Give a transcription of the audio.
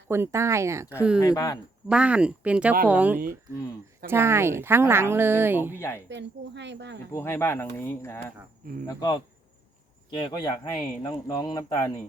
คนใต้น่ะ ใช่ คือ ให้บ้าน บ้านเป็นเจ้าของ บ้นหลังนี้ อืม ใช่ทั้งหลังเลย เป็นของพี่ใหญ่ เป็นผู้ให้บ้าน เป็นผู้ให้บ้านหลังนี้นะฮะ อืม แล้วก็แกก็อยากให้น้องน้องน้ำตาลนี่